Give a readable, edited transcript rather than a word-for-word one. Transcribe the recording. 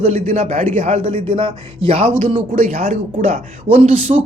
ದಿನ, ಬ್ಯಾಡಿಗೆ ಹಾಳದಲ್ಲಿದ್ದೀನ, ಯಾವುದನ್ನು ಕೂಡ ಯಾರಿಗೂ ಕೂಡ ಒಂದು.